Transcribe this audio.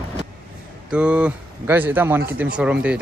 To guys, eta moikhan KTM showroom te.